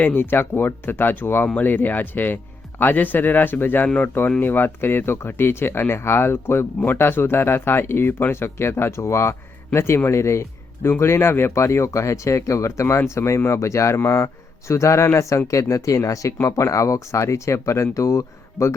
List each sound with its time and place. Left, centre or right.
0.0 s speech: left